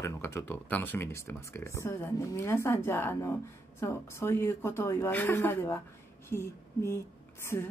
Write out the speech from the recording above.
るのかちょっと楽しみにしてますけれども。そうだね。皆さんじゃあ、そういうことを言われるまでは秘密。